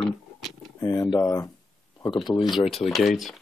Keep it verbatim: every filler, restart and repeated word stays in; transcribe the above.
And uh, hook up the leads right to the gates.